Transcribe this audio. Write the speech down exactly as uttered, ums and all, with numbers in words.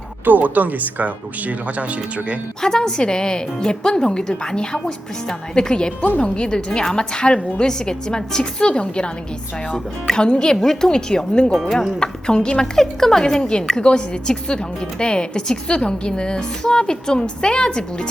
또 어떤 게 있을까요? 욕실, 화장실 이쪽에? 화장실에 예쁜 변기들 많이 하고 싶으시잖아요. 근데 그 예쁜 변기들 중에 아마 잘 모르시겠지만 직수 변기라는 게 있어요. 변기에 물통이 뒤에 없는 거고요. 음. 딱 변기만 깔끔하게 생긴 그것이 이제 직수 변기인데, 이제 직수 변기는 수압이 좀 세야지 물이